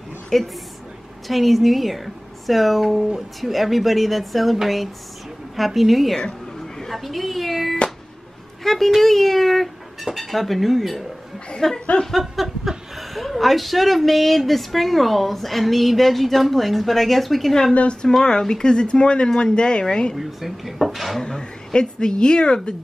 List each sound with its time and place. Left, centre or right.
0.3 s speech: centre
1.2 s speech: centre
5.6 s speech: centre
6.8 s a sound: centre
8.6 s speech: centre
11.6 s speech: centre
18.0 s speech: centre
20.2 s speech: centre
21.2 s speech: centre